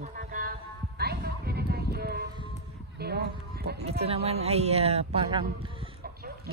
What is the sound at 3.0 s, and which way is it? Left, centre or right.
Speech, right.